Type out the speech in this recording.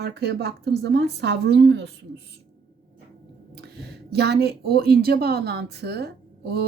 Arkaya baktığım zaman savrulmuyorsunuz. Yani o ince bağlantı, o